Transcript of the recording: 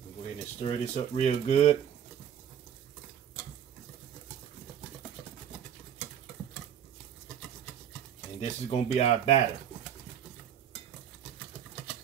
Go ahead and stir this up real good. And this is going to be our batter.